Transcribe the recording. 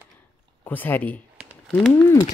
고사리.